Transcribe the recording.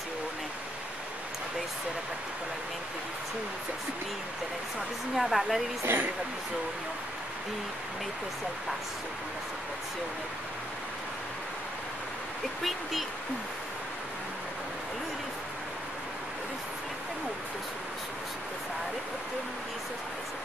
Adesso era particolarmente diffusa su internet, insomma la rivista aveva bisogno di mettersi al passo con la situazione. E quindi lui riflette molto su che fare. Un giorno mi disse: sai,